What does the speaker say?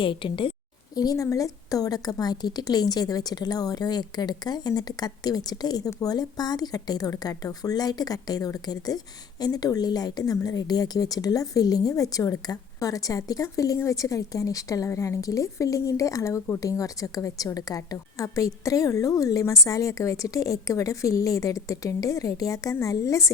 ആയിട്ടുണ്ട്. ഇനി നമ്മൾ തോടൊക്കെ മാറ്റിയിട്ട് ക്ലീൻ ചെയ്ത് വെച്ചിട്ടുള്ള ഓരോ എഗ്ഗ് എടുക്കുക. എന്നിട്ട് കത്തി വെച്ചിട്ട് ഇതുപോലെ പാതി കട്ട് ചെയ്ത് കൊടുക്കുക കേട്ടോ. ഫുള്ളായിട്ട് കട്ട് ചെയ്ത് കൊടുക്കരുത്. എന്നിട്ട് ഉള്ളിലായിട്ട് നമ്മൾ റെഡിയാക്കി വെച്ചിട്ടുള്ള ഫില്ലിങ് വെച്ച് കൊടുക്കുക. കുറച്ചധികം ഫില്ലിങ് വെച്ച് കഴിക്കാൻ ഇഷ്ടമുള്ളവരാണെങ്കിൽ ഫില്ലിങ്ങിന്റെ അളവ് കൂട്ടിയും കുറച്ചൊക്കെ വെച്ച് കൊടുക്കുക കേട്ടോ. അപ്പോൾ ഇത്രയേ ഉള്ളൂ. ഉള്ളി മസാലയൊക്കെ വെച്ചിട്ട് എഗ്ഗ് ഇവിടെ ഫില്ല് ചെയ്തെടുത്തിട്ടുണ്ട്. റെഡിയാക്കാൻ നല്ല